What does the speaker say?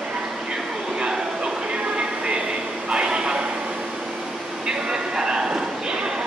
急行が6両編成で参ります。危険ですから。黄色。